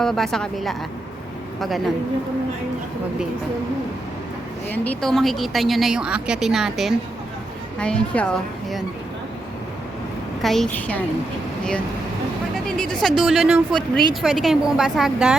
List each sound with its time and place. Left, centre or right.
0.0 s speech: centre
4.7 s speech: centre
10.4 s speech: centre
12.6 s speech: centre